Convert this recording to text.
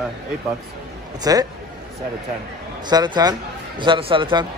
$8. That's it? Set of 10. Set of 10? Is that a set of 10?